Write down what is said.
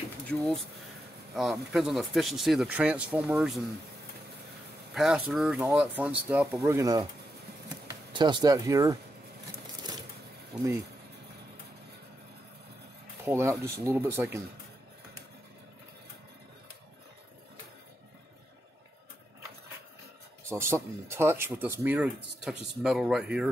Joules. Depends on the efficiency of the transformers and capacitors and all that fun stuff, but we're going to test that here. Let me pull out just a little bit so I can, so something to touch with this meter, touch this metal right here.